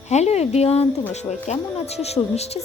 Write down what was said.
Hello everyone, তোমরা সবাই কেমন আছো? শর্মিষ্ঠা।